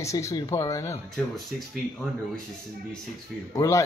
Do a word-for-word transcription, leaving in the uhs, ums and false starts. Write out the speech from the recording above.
Six feet apart right now. Until we're six feet under, we should be six feet apart. We're like.